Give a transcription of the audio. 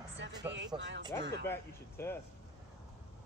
78 miles per hour. That's the bat you should test.